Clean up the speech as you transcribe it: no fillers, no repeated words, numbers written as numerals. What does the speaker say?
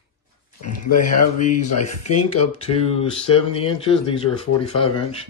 They have these, I think, up to 70 inches. These are 45 inch.